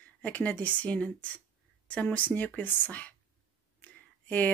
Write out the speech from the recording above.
akken ad issinent. D tamusni akk i d ṣṣeḥ.